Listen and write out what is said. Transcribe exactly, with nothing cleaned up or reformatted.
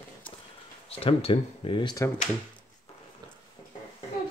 It's tempting. It is tempting.